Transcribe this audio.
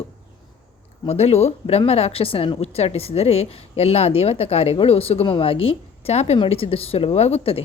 ಮೊದಲು ಬ್ರಹ್ಮರಾಕ್ಷಸನನ್ನು ಉಚ್ಚಾಟಿಸಿದರೆ ಎಲ್ಲ ದೇವತಾ ಕಾರ್ಯಗಳು ಸುಗಮವಾಗಿ ಚಾಪೆ ಮಡಿಸಿದಷ್ಟು ಸುಲಭವಾಗುತ್ತದೆ.